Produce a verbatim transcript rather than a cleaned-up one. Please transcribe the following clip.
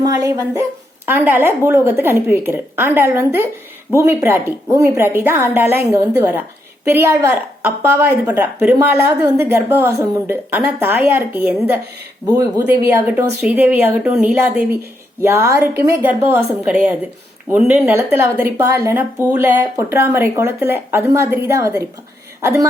பெருமாளே வந்து ஆண்டாளை பூலோகத்துக்கு அனுப்பி வைக்கிறார். ஆண்டாள் வந்து பூமி பிராட்டி, பூமி பிராட்டி தான் ஆண்டாளா இங்க வந்து வரா. பெரியாழ்வார் அப்பாவா இது பண்றா. பெருமாளாவது வந்து கர்ப்பவாசம் உண்டு. ஆனா தாயாருக்கு எந்த பூ பூதேவி ஆகட்டும், ஸ்ரீதேவி ஆகட்டும், நீலாதேவி யாருக்குமே கர்ப்பவாசம் கிடையாது. ஒண்ணு நிலத்துல அவதரிப்பா, இல்லைன்னா பூல பொற்றாமரை குளத்துல, அது மாதிரி தான் அவதரிப்பா. அது.